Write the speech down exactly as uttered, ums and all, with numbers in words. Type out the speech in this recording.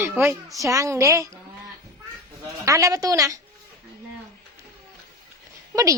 เฮ้ยช่างเด้ อันแล้วประตูนะ บ่ได้.